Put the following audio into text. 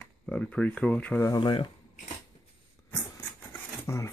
That'd be pretty cool. I'll try that out later. And